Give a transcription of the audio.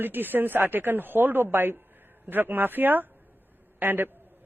Politicians are taken hold of by drug mafia and